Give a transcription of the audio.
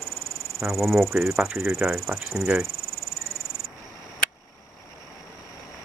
Now one more quick, the battery's gonna go. Battery's gonna go.